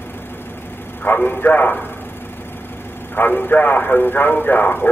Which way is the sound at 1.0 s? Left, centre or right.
Left.